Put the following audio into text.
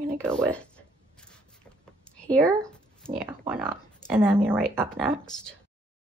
I'm gonna go with here. Yeah, why not? And then I'm gonna write up next.